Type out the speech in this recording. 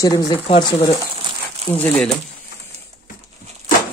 İçerimizdeki parçaları inceleyelim.